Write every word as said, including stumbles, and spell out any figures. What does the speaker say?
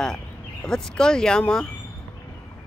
What's called Yama?